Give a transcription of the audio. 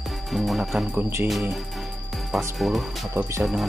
Menggunakan kunci pas 10 atau bisa dengan